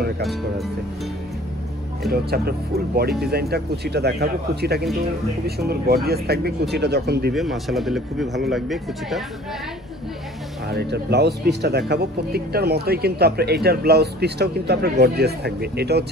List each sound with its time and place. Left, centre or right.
0.2 s speech: centre
2.0 s speech: right
7.3 s speech: centre
10.7 s speech: right